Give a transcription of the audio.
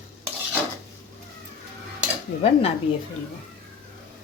এবার নামিয়ে ফেলবো।